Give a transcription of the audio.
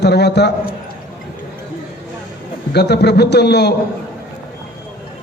తర్వాత గత ప్రభుత్వంలో.